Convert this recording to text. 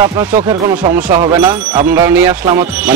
আপনার চোখের কোনো সমস্যা হবে না। আমরা নিয়ে আসলাম।